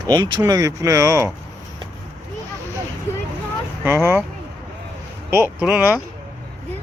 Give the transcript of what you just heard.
엄청나게 예쁘네요. 어허. 어, 그러나?